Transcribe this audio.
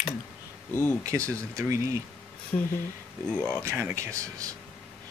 Ooh, kisses in 3D. Ooh, all kind of kisses.